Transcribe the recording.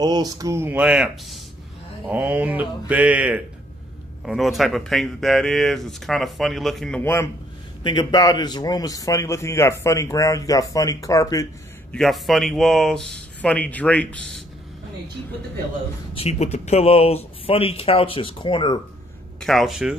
Old school lamps on the bed. I don't know what type of paint that is. It's kind of funny looking. The one thing about it is the room is funny looking. You got funny ground. You got funny carpet. You got funny walls, funny drapes. Cheap with the pillows. Cheap with the pillows. Funny couches, corner couches.